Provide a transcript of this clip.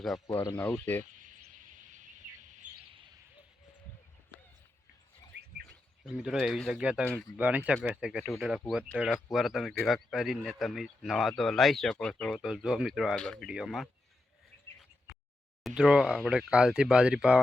આ ફુવારો નવું છે. તો મિત્રો, એવી જગ્યા તમે બની શકે છે કે તૂટેલા ફુવારા તમે ભેગા કરીને તમે નવા તો લાવી શકો છો. તો જો મિત્રો, આગળ વિડીયોમાં. મિત્રો, આપણે કાલથી બાજરી પાવા.